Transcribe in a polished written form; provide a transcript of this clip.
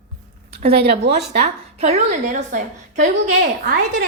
그래서 얘들아, 무엇이다? 결론을 내렸어요. 결국에 아이들의